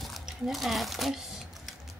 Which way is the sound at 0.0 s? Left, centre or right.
Centre.